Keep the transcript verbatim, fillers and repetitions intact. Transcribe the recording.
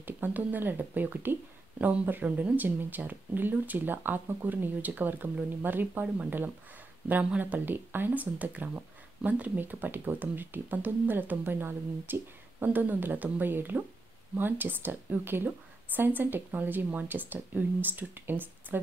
పంతొమ్మిది వందల డెబ్బై ఒకటి నవంబర్ రెండున జన్మించారు. నెల్లూరు జిల్లా ఆత్మకూరు నియోజకవర్గంలోని మర్రిపాడు మండలం బ్రాహ్మణపల్లి ఆయన సొంత గ్రామం. మంత్రి మేకపాటి గౌతమ్ రెడ్డి పంతొమ్మిది వందల తొంభై నాలుగు నుంచి పంతొమ్మిది వందల తొంభై ఏడులో మాంచెస్టర్ యూకేలో Science and Technology Manchester Institute.